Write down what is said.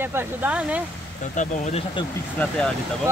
É pra ajudar, né? Então tá bom, vou deixar teu Pix na tela ali, tá bom?